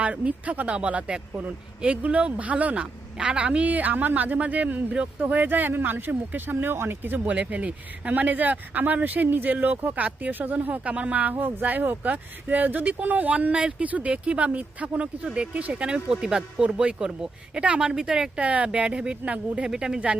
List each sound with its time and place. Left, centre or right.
0.0 s speech: right
7.3 s speech: right
17.8 s speech: centre
18.3 s speech: right
19.6 s speech: centre